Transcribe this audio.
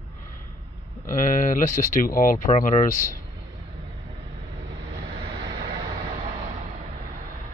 Let's just do all parameters.